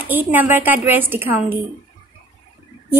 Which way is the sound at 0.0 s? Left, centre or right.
Centre.